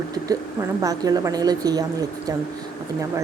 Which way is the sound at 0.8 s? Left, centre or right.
Centre.